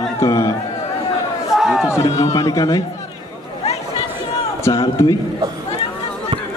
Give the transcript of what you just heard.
अङ्क सरेङ गाउँपालिकालाई 4-2।